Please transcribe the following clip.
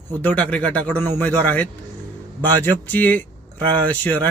उद्धव ठाकरे गटाकडून उमेदवार आहेत. भाजपची.